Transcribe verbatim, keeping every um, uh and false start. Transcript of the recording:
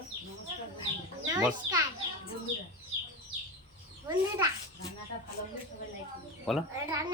বল। নমস্কার বন্ধুরা। বলো। রান্না।